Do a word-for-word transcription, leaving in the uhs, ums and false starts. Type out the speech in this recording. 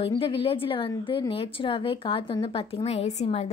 இந்த வில்லேஜில் வந்து நேச்சராகவே காற்று வந்து பார்த்திங்கன்னா ஏசி மாதிரி.